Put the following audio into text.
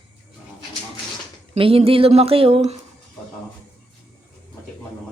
May hindi lumaki oh. Matikman naman.